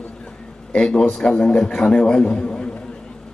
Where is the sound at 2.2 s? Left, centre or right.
Left.